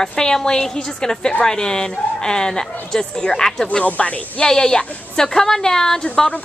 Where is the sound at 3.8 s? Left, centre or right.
Left.